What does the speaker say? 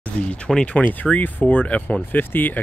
The 2023 Ford F-150